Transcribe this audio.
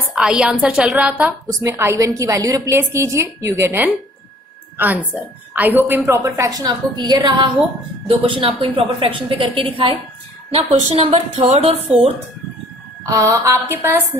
I answer चल रहा था, उसमें I1 की वैल्यू रिप्लेस कीजिए, you get an answer. I hope improper fraction आपको क्लियर रहा हो। दो क्वेश्चन आपको इम्प्रॉपर फ्रैक्शन पे करके दिखाए ना। Question number third और फोर्थ आपके पास।